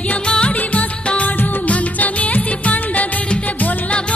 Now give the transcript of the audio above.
మాడి వస్తాడు మంచమేసి పండబెడితే బొల్ల.